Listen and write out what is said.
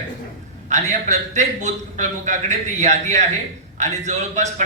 आणि या प्रत्येक बूथ प्रमुखाकडे ती यादी आहे आणि जवळपास.